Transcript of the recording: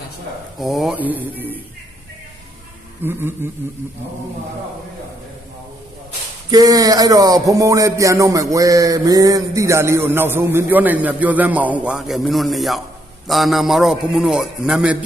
ဩအင်းအင်းအင်းอืมอืมอืมอืมကဲအဲ့တော့ဘုံဘုံလည်းပြန်တော့မယ်ကွယ်မင်းသိတာလေးကိုနောက်ဆုံးမင်းပြောနိုင်မြပြောစမ်းမအောင်ကွာကဲမင်းတို့နှစ်ယောက်သာနာမှာတော့ဘုံဘုံတို့နာမည်။